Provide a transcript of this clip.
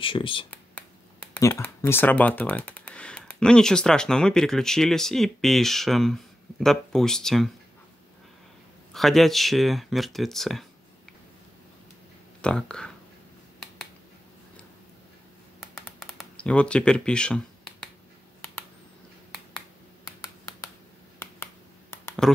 Не, не срабатывает. Ну ничего страшного, мы переключились и пишем, допустим, ходячие мертвецы. Так. И вот теперь пишем.